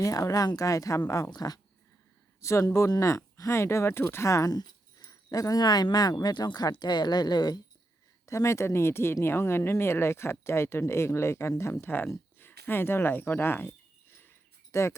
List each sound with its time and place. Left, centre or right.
0.0 s speech: left
1.3 s speech: left
2.4 s speech: left
4.5 s speech: left
8.3 s speech: left
11.9 s speech: left
14.7 s speech: left